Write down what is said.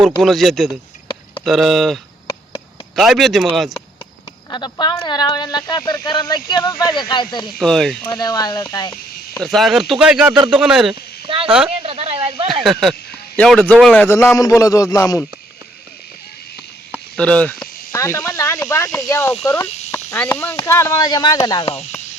कोणच येते तर काय बी येते मग आज? आता पाहुण्या रावळ्यांना का तर करायला केलंच पाहिजे काहीतरी. होय. ओलं वाळलं काय. तर सागर, तू काय का करतो का नाही रे? काय मेंढरा धरायला बरं आहे. एवढं जवळ नाही तर लांबून बोलायचो, लांबून तर. आता म्हणलं आणि भाकरी घ्यावं करून आणि मग काल माझ्या मागं लागाव.